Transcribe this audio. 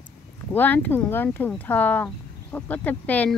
ว่านถุงเงินถุงทอง ก็จะเป็น